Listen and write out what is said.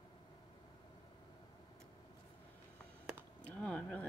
Oh, I really